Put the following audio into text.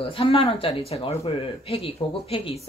3만원짜리 제가 얼굴 팩이 고급 팩이 있어요.